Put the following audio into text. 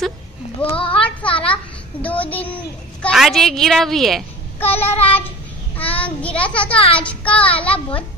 बहुत सारा 2 दिन आज एक गिरा भी है। कलर आज गिरा था तो आज का वाला बहुत।